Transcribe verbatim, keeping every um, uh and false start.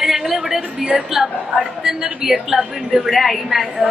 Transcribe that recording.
ഞങ്ങൾ ഇവിടെ ഒരു ബിയർ ക്ലബ്, അടുത്ത് തന്നെ ഒരു ബിയർ ക്ലബ് ഉണ്ട് ഇവിടെ. ഐ.